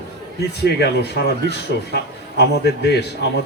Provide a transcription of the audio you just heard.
পিছিয়ে গেল সারা বিশ্ব, আমাদের দেশ, আমাদের।